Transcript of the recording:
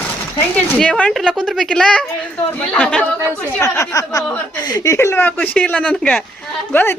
ಏ ಹೊಂಟ್ರಲ್ಲ, ಕುಂದ್ರಬೇಕಿಲ್ಲ? ಇಲ್ವಾ, ಖುಷಿ ಇಲ್ಲ ನನಗೆ ಗೊತ್ತೈತಿ.